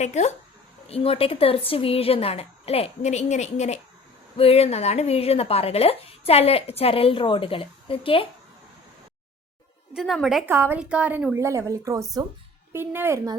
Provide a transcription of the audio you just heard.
ഇങ്ങോട്ടേക്ക് തെറിച്ച് വീഴുന്നതാണ് അല്ലേ? ഇങ്ങനെ ഇങ്ങനെ ഇങ്ങനെ വീഴുന്നതാണ് വീഴുന്ന പാറകൾ, ചരൽ റോഡുകൾ. ഓക്കെ, ഇത് നമ്മുടെ കാവൽക്കാരനുള്ള ലെവൽ ക്രോസും പിന്നെ വരുന്നത്.